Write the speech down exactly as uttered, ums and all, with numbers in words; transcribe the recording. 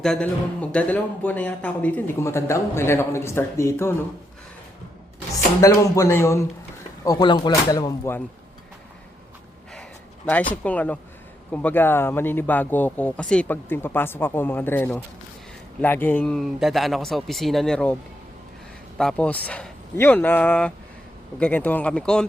Magdadalawang, magdadalawang buwan na yata ako dito. Hindi ko matandaan kung kailan ako nag-start dito, no? Sa dalawang buwan na yon, o kulang-kulang dalawang buwan. Naisip kong ano, kumbaga maninibago ako kasi pag tuwing papasok ako, mga dre, no, laging dadaan ako sa opisina ni Rob. Tapos, yun, ah, uh, magkakwentuhan kami konti.